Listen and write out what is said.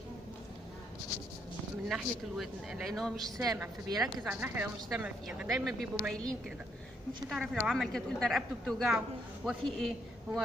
من ناحية الودن، لأن هو مش سامع، فبيركز على الناحية اللي هو مش سامع فيها، فدايما بيبقوا مايلين كده. مش هتعرف لو عمل كده تقول ده رقبته بتوجعه، هو في إيه؟ هو.